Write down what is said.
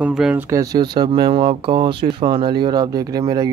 Friends, कैसे हो सब? मैं हूं आपका होस्ट इरफान अली और आप देख रहे हैं मेरा।